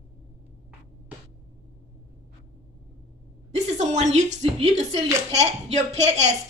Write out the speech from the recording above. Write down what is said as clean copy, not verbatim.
This is someone you consider your pet as